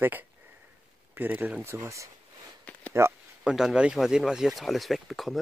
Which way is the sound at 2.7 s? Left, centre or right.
Left.